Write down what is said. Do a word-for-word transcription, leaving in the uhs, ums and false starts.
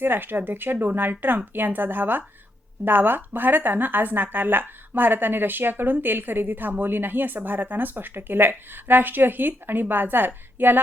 राष्ट्राध्यक्ष Donald Trump यांचा धावा दावा भारतानं आज नाकारला. भारताने रशियाकडून तेल खरेदी थांबवली नाही, असं भारतानं स्पष्ट केलंय. राष्ट्रीय हित आणि बाजार याला.